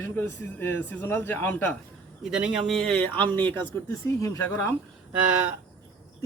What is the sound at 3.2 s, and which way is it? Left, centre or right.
Speech, right.